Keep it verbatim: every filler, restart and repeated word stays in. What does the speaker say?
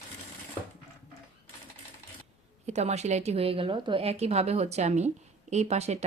এই তো আমার সেলাইটি হয়ে গেল। তো একইভাবে হচ্ছে আমি এই পাশেরটা।